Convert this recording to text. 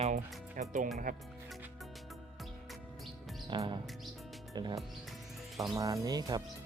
วตรงนะครับ เดี๋ยวนะครับ ประมาณนี้ครับ